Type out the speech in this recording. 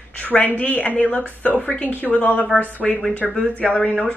Trendy, and they look so freaking cute with all of our suede winter boots. Y'all already know which